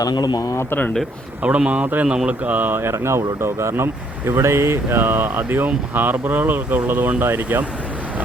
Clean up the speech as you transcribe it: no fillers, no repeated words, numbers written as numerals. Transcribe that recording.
സ്ഥലങ്ങൾ മാത്രമുണ്ട്. അവിടെ മാത്രമേ നമ്മൾ ഇറങ്ങാവുള്ളൂ കേട്ടോ. കാരണം ഇവിടെ ഈ അധികവും ഹാർബറുകളൊക്കെ ഉള്ളത് കൊണ്ടായിരിക്കാം.